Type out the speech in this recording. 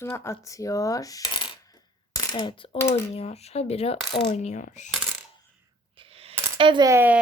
Atıyor. Evet, oynuyor. Habire oynuyor. Evet.